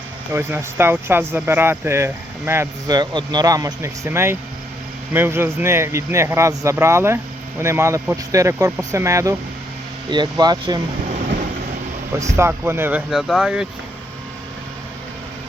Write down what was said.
Ось настав час забирати мед з однорамочних сімей. Ми вже від них раз забрали. Вони мали по 4 корпуси меду. І як бачимо, ось так вони виглядають.